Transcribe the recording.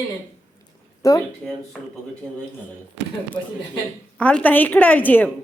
તો પગથિયા પગથિયા ના લાગે. હાલતા હીખડાવજે.